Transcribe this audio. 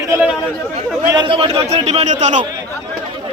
విడుదల చేయాలని చెప్పేసి బీఆర్ఎస్ పార్టీ పక్షాన డిమాండ్ చేస్తాను.